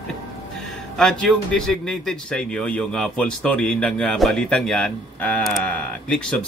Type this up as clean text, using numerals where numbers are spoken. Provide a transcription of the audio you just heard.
At yung designated sa inyo, yung full story ng balitang yan, click subscribe.